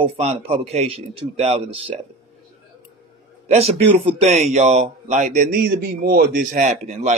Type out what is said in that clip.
Co-founded publication in 2007. That's a beautiful thing, y'all. Like, there needs to be more of this happening. Like,